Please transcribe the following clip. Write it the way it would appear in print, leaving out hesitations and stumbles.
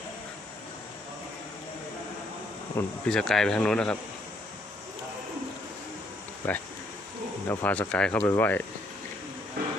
นู่นพี่สกายไปทางนู้นนะครับ ไป เราพาสกายเข้าไปไหว้